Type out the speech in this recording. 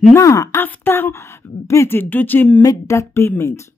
Now, after Pete Edochie made that payment,